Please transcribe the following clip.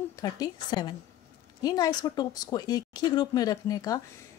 37। इन isotopes को एक ही group में रखने का